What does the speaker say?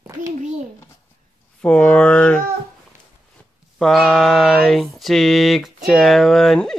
4, 5, 6, 7.